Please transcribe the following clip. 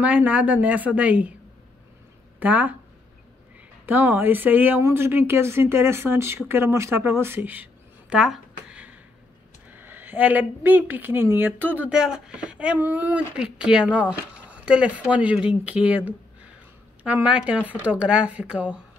Mais nada nessa daí, tá? Então, ó, esse aí é um dos brinquedos interessantes que eu quero mostrar pra vocês, tá? Ela é bem pequenininha, tudo dela é muito pequeno, ó. Telefone de brinquedo, a máquina fotográfica, ó.